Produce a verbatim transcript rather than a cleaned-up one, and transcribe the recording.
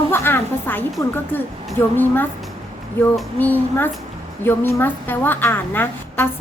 ำว่าอ่านภาษาญี่ปุ่นก็คือโยมิมัส โยมิมัสโยมิมัสแปลว่าอ่านนะตัส。